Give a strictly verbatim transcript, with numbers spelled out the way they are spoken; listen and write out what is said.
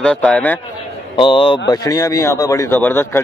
ज़बरदस्त आए हुए हैं और बछड़ियाँ भी यहाँ पर बड़ी ज़बरदस्त खड़ी।